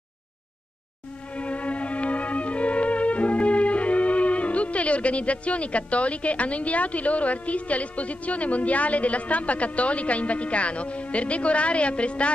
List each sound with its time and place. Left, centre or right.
1.3 s music: left